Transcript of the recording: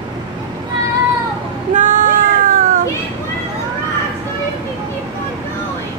No! Get one of the rocks so you can keep on going.